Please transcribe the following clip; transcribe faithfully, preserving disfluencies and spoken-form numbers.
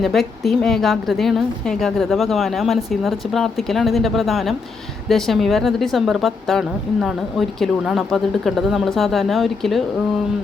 ഭക്തിയും ഏകാഗ്രതയാണ്. ഏകാഗ്രത ഭഗവാനെ മനസ്സിൽ നിറച്ച് പ്രാർത്ഥിക്കലാണ് ഇതിന്റെ പ്രധാനം. ദശമി വരുന്നത് ഡിസംബർ പത്താണ്, ഇന്നാണ് ഒരിക്കലൂണാണ്. അപ്പോൾ അത് എടുക്കേണ്ടത് നമ്മൾ സാധാരണ ഒരിക്കൽ.